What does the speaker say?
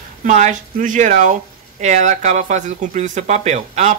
Mas, no geral, ela acaba fazendo, cumprindo seu papel. É uma